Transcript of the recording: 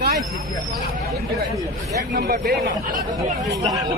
એક નંબર બે માં.